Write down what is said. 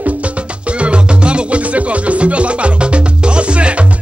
Oyo, mama ohwo the second, Osubi Ọfagbaro. Ọsẹ.